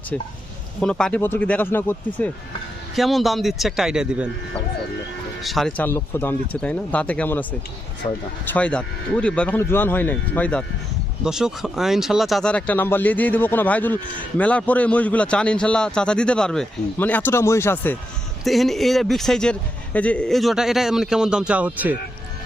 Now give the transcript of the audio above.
কোনো পার্টিপত্র কি দেখাশোনা করতেছে? কেমন দাম দিচ্ছে একটা আইডিয়া দিবেন? 4.5 লক্ষ দাম দিচ্ছে, তাই না? দাঁতে কেমন আছে? 6 দাঁত। 6 দাঁত। ওরে বাবা, এখনো জোয়ান হয় নাই, 6 দাঁত। দর্শক, ইনশাল্লাহ চাচার একটা নাম্বার নিয়ে দিয়ে দেবো। কোনো ভাইদুল মেলার পরে মহিষগুলো চান, ইনশাল্লাহ চাচা দিতে পারবে। মানে এতটা মহিষ আছে। তো এখানে এই বিগ সাইজের এই যে এই জোড়াটা, এটা মানে কেমন দাম চাওয়া হচ্ছে?